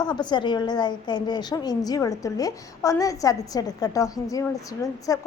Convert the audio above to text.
അപ്പോൾ ചെറിയ ഉള്ളി ഇതായി കഴിഞ്ഞ ശേഷം ഇഞ്ചി വെളുത്തുള്ളി ഒന്ന് ചതച്ചെടുക്കട്ടോ. ഇഞ്ചി വെളുത്തുള്ളി.